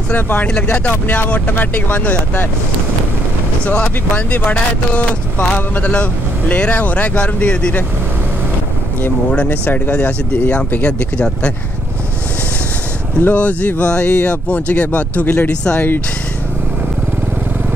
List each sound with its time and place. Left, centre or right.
0.1 s speech: left
0.6 s speech: left
1.0 s speech: left
3.6 s speech: left
9.5 s speech: left
10.8 s speech: left
13.2 s speech: left